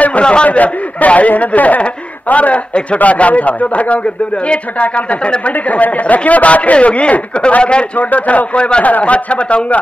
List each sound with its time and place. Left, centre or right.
0.2 s a sound: left
0.5 s a man's voice: left
4.8 s speech: left
8.0 s speech: left
8.5 s a man's voice: left
8.8 s speech: left